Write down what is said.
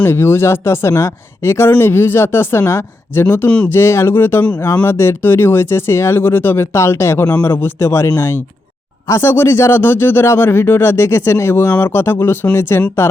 Views আসতেছে না। এ কারণে ভিউজ আসতেছে না যে নতুন যে অ্যালগোরিদম আমাদের তৈরি হয়েছে সেই অ্যালগোরিদমের তালটা এখন আমরা বুঝতে পারি নাই। আশা করি যারা ধৈর্য ধরে আমার ভিডিওটা দেখেছেন এবং আমার কথাগুলো শুনেছেন তারা।